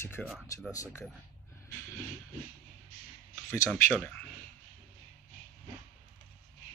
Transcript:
7克啊，7到10克，非常漂亮。